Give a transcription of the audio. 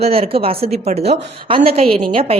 வசதிப்படுதோ அந்த கையை நீங்கள்